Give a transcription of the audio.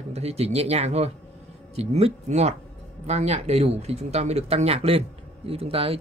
Chúng ta sẽ chỉnh nhẹ nhàng thôi, chỉnh mic ngọt vang nhại đầy đủ thì chúng ta mới được tăng nhạc lên. Như chúng ta.